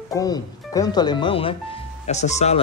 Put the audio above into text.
Com canto alemão, né? Essa sala.